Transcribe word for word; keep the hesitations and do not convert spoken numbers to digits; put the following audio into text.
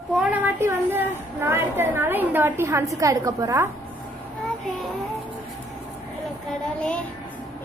போன வாட்டி வந்து நான் எடுத்ததுனால இந்த வாட்டி ஹன்சிகா எடுக்க போறா. கடவுளே.